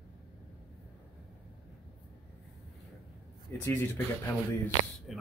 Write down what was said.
It's easy to pick up penalties in